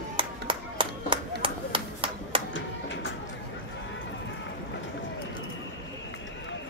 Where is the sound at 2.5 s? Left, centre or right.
Left.